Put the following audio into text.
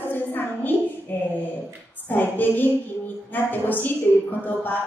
ジュンさんに、伝えて元気になってほしいという言葉。